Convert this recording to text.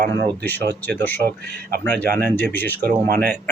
বানানোর উদ্দেশ্য হচ্ছে, দর্শক আপনারা জানেন যে বিশেষ করে ওমানে।